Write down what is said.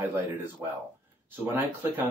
Highlighted as well. So when I click on